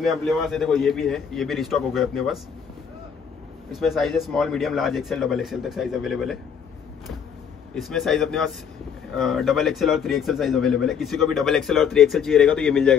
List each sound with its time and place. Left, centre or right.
0.0 s a man's voice: centre
3.7 s a man's voice: centre
7.7 s a man's voice: centre